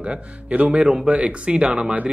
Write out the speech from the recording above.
எதுவுமே ரொம்ப எக்ஸீட் ஆன மாதிரி.